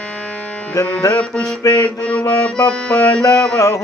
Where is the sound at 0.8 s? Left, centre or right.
Left.